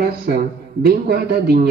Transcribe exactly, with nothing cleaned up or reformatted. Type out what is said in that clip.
Coração, bem guardadinha.